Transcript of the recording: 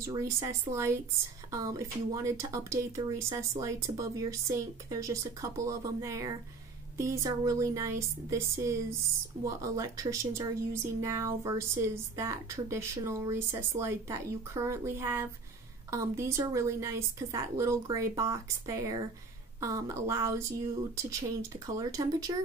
Recessed lights. If you wanted to update the recessed lights above your sink, there's just a couple of them there. These are really nice. This is what electricians are using now versus that traditional recessed light that you currently have. These are really nice because that little gray box there allows you to change the color temperature.